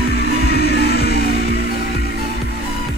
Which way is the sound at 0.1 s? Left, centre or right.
Left.